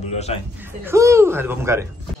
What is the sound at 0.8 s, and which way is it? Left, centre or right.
Speech, centre.